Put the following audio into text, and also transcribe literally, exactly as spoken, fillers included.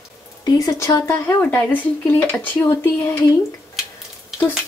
Test अच्छा आता है और डाइजेशन के लिए अच्छी होती है हींग। तो।